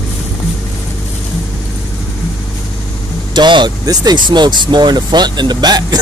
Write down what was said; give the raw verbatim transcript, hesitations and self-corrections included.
Dog, this thing smokes more in the front than the back.